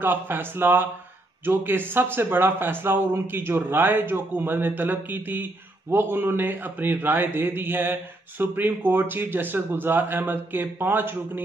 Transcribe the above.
का फैसला जो कि सबसे बड़ा फैसला और उनकी जो राय जो हुकूमत ने तलब की थी वो उन्होंने अपनी राय दे दी है। Supreme court chief justice Gulzar Ahmed के 5 रुकनी।